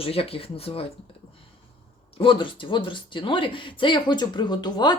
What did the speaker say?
Як їх називають? Водорості норі. Це я хочу приготувати.